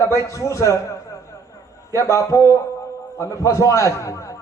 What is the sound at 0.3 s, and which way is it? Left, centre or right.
Speech, left.